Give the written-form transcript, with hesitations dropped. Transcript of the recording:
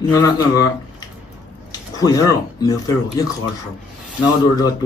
你看那个苦叶肉没有肥肉也可好吃，然后就是这个。